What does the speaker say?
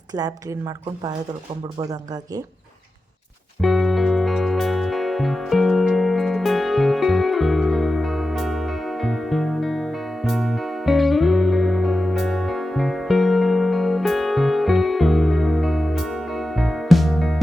Slab clean ಮಾಡ್ಕೊಂಡು ಪಾತ್ರೆ ತೊಳ್ಕೊಂಬಿಡ್ಬೋದು ಹಂಗಾಗಿ.